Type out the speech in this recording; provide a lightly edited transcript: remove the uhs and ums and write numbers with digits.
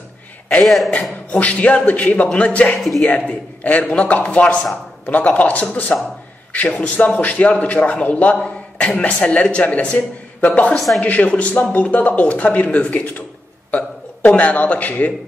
Əgər xoşlayardı ki, və buna cəhd eləyərdi, əgər buna qapı varsa, buna qapı açıqdırsa, Şeyxülislam xoşlayardı ki, rahmehullah, məsələləri cəm eləsin və baxırsan ki, Şeyxülislam burada da orta bir mövqe tutub. O mənada ki,